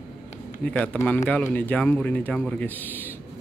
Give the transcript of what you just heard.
Ini kayak teman galuh nih, jamur ini, jamur guys.